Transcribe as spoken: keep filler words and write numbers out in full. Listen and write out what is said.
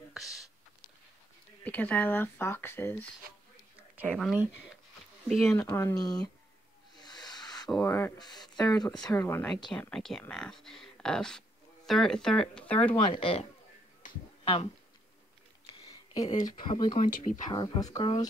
Because I love foxes. Okay, let me begin on the four, third, third one. I can't, I can't math. Uh, third, third, third one. Eh. Um, it is probably going to be Powerpuff Girls.